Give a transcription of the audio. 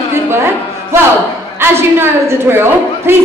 Good work. Well, as you know the drill, please.